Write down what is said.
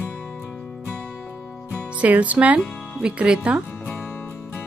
Salesman विक्रेता।